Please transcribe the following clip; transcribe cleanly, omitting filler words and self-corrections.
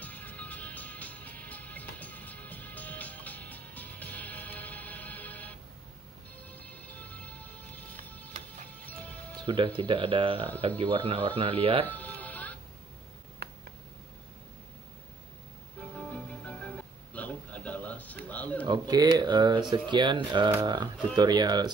Sudah tidak ada lagi warna-warna liar. Laut adalah selalu Oke, sekian tutorial.